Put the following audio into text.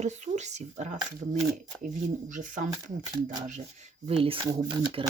Ресурсів, раз він уже сам Путін даже виліз свого бункера.